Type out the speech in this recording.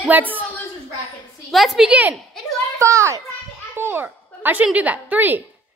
Let's begin. 5, 4. I shouldn't do that. 3.